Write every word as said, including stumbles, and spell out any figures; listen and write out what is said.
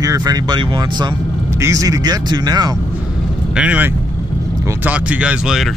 Here if anybody wants some. Easy to get to now. Anyway, we'll talk to you guys later.